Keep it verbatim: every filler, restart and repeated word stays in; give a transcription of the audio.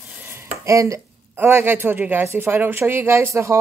And like I told you guys, if I don't show you guys the haul,